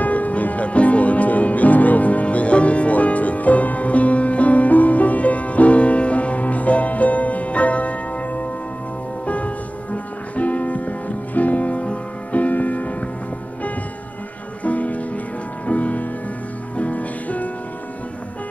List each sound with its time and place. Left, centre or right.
0.0 s music: left
14.6 s music: left